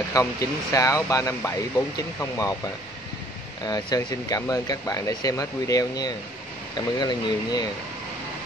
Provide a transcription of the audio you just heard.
096 357 4901 ạ. Sơn xin cảm ơn các bạn đã xem hết video nha. Cảm ơn rất là nhiều nha.